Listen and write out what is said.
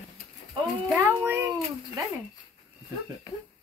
Oh, that way. Dale.